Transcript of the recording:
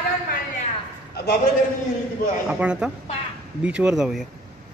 आपण आता बीचवर जाऊया.